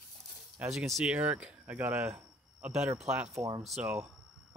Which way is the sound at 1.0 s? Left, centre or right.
Right.